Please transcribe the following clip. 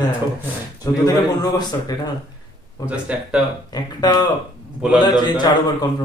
14 থেকে 15 over sorted, হ্যাঁ। Just একটা একটা বোলার দরকার। 4 ওভার।